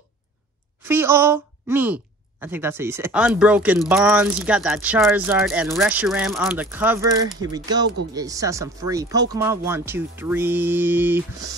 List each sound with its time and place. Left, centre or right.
0.8 s speech: centre